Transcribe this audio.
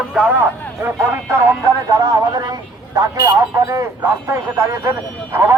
যারা এই পবিত্র রমজানে যারা আমাদের এই ডাকে আহ্বানে রাস্তায় এসে দাঁড়িয়েছেন, সবাই।